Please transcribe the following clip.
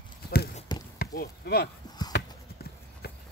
Isso aí. Boa. Levanta.